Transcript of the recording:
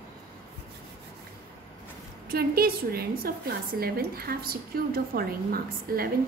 20 students of class 11th have secured the following marks: 11.